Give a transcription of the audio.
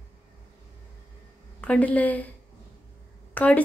കണ്ടില്ലേ?